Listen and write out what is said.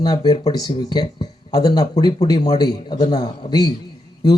ಬೇರ್ಪಡಿಸುವಿಕೆ, ಅದನ್ನು ಪುಡಿ ಪುಡಿ ಮಾಡಿ ಅದನ್ನು ರೀ ಯೂಸ್.